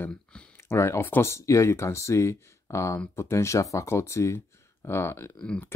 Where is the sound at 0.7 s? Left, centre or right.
Left.